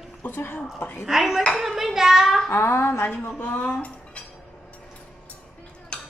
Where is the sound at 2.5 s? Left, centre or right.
Left.